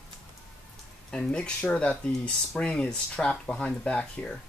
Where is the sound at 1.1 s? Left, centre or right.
Centre.